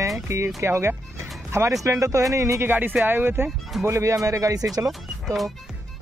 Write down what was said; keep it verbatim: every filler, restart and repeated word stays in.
कि क्या हो गया। हमारी स्प्लेंडर तो है नहीं, इन्हीं की गाड़ी से आए हुए थे। बोले भैया मेरे गाड़ी से ही चलो, तो।